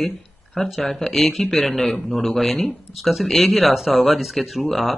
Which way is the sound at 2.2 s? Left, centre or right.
Centre.